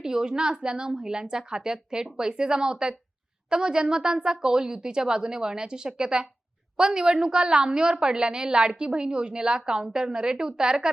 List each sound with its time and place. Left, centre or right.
0.0 s a woman's voice: centre